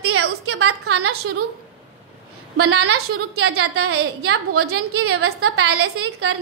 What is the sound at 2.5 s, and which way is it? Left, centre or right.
A woman's voice, right.